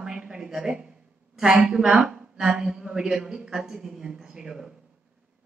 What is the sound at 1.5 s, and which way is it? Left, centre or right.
A woman's voice, centre.